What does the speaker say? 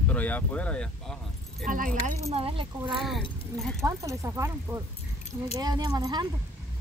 Pero ya afuera ya es paja. A la Gladys una vez le cobraron, no sé cuánto le zafaron por lo que ella venía manejando.